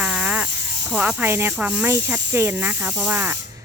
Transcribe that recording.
ขออภัยในความไม่ชัดเจนนะคะ เพราะว่า